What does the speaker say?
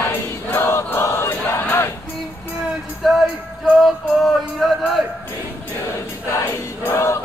緊急事態条項いらない。緊急事態条。